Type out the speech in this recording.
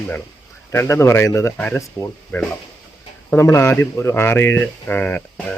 വേണം. രണ്ടെന്ന് പറയുന്നത് അര സ്പൂൺ വെള്ളം. അപ്പോൾ നമ്മൾ ആദ്യം ഒരു 6-7